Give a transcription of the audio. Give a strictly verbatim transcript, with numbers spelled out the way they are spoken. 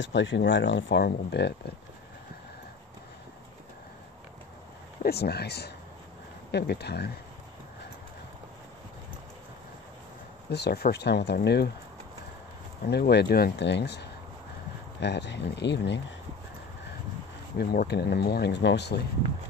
This place you can ride on the farm a little bit, but it's nice. We have a good time. This is our first time with our new, our new way of doing things. At in the evening. We've been working in the mornings mostly.